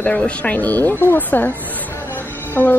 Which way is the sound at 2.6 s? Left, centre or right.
Right.